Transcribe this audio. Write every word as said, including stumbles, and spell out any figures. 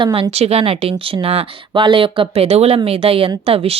మంచిగా నటించినా వాళ్ళ యొక్క పెదవుల మీద ఎంత విష.